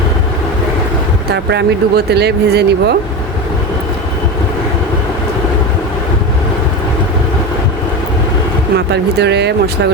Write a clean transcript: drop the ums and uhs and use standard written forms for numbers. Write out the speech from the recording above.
তারপরে আমি ডুবো তেলে ভেজে নিব। মাথার ভিতরে মশলাগুলো।